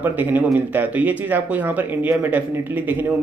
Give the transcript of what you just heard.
पर देखने को मिलता है। तो ये चीज़ आपको यहाँ पर इंडिया में डेफिनेटली देखने को।